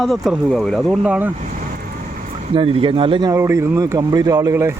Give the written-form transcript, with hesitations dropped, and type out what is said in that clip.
അതത്ര സുഖമാവില്ല. അതുകൊണ്ടാണ് ഞാൻ ഇരിക്കാൻ. അല്ലെങ്കിൽ ഞാൻ അവിടെ ഇരുന്ന് കംപ്ലീറ്റ് ആളുകളെ.